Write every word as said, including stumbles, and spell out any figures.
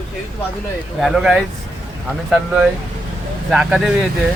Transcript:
Hello guys, आम्ही चाललोय जाकादेवी येथे.